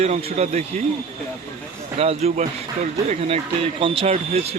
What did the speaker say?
এর অংশটা দেখি, রাজু ভাস্কর্য, এখানে একটি কনসার্ট হয়েছিল।